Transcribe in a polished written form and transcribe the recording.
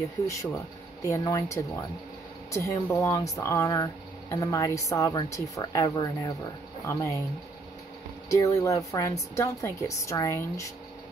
Yahushua, the Anointed One, to whom belongs the honor and the mighty sovereignty forever and ever. Amen. Dearly loved friends, don't think it strange.